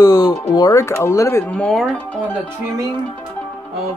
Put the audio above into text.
Work a little bit more on the trimming of